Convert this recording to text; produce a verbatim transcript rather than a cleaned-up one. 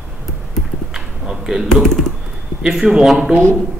Okay, look, if you want to